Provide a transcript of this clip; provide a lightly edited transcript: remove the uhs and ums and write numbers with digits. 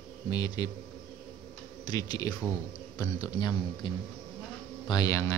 Mirip 3D Evo bentuknya, mungkin bayangan.